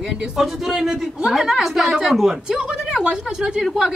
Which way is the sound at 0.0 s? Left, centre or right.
Centre.